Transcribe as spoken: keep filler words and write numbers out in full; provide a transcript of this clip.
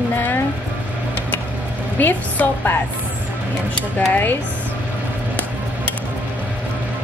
Na beef sopas. Ayan siya, guys.